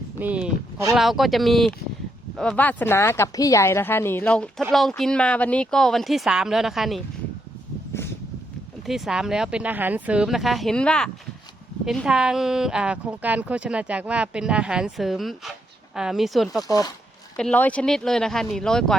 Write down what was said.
นี่ของเราก็จะมี วาสนากับพี่ใหญ่นะคะ นี่ลองทดลองกินมาวันนี้ก็วันที่3แล้วนะคะ นี่ วันที่3แล้วเป็นอาหารเสริมนะคะ เห็นทาง โครงการโฆษณาจากว่าเป็นอาหารเสริม มีส่วนประกอบเป็น100ชนิดเลยนะคะ นี่100กว่า